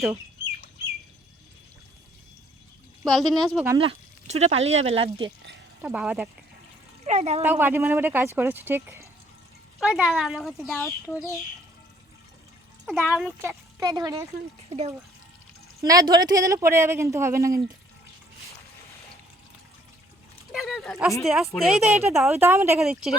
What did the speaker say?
তো বালতি নিয়ে আসবো, গামলা ছুটে পালিয়ে যাবে লাফ দিয়ে। তা বাবা দেখ, তাও বাড়ি মানে বাড়ি কাজ করেছে ঠিক। ও দাও, আমার কাছে দাও একটু রে। ও দাও, আমি চেপে ধরে এখন ছুঁয়ে দেবো। না, ধরে থুয়ে দিলে পড়ে যাবে কিন্তু, হবে না কিন্তু। আস্তে আস্তে, এই তো এটা দাও, দাও, আমি রেখে দিচ্ছি।